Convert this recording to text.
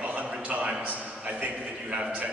100 times, I think that you have 10.